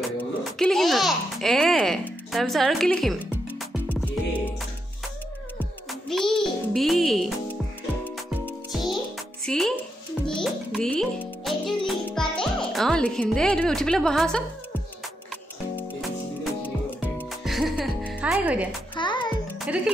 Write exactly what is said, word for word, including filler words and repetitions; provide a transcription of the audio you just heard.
কি লিখিম? এ। তাৰপিছত আৰু কি লিখিম? B. B. C. C. D. D. এইটো লিখিবা দেই। অঁ, লিখিম দেই। তুমি উঠি পেলাই বহাচোন। হাই কৈ দিয়া। হাই। সেইটো কি?